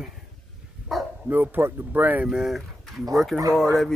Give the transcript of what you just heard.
Millpark the brand, man. We working hard every